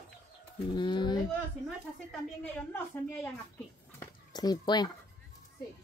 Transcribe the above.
Pero digo yo, si no es así también ellos no se me hallan aquí. Sí, pues. Sí.